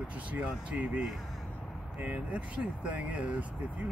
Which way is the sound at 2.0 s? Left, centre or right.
Right.